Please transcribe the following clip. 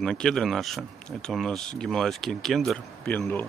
На кедры наши. Это у нас гималайский кедр, пендула.